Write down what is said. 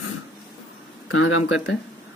कहाँ काम करता है?